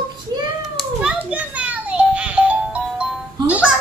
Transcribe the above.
Cute. Cocomelon. Huh?